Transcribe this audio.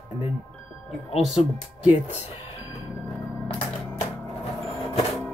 And then you also get